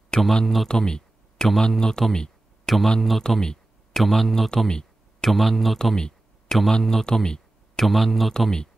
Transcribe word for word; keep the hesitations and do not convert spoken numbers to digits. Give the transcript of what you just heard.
巨万の富、巨万の富、巨万の富、巨万の富、巨万の富、巨万の富、巨万の富。